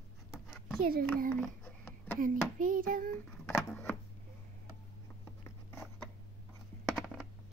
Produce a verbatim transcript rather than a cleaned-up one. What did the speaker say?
Quiero la Navidad.